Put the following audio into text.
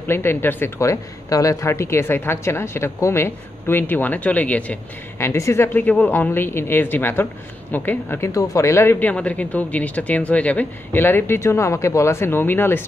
প্লেনটা ইন্টারসেক্ট করে, তাহলে 30 KSI থাকছে না, সেটা কমে 21-এ চলে গিয়েছে। And this is applicable only in ASD method, okay? আর কিন্তু ফর এলআরএফডি আমাদের কিন্তু জিনিসটা চেঞ্জ হয়ে যাবে। এলআরএফডির জন্য আমাকে বলা আছে নমিনাল।